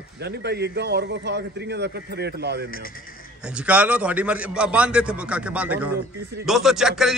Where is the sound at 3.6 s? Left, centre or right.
Centre.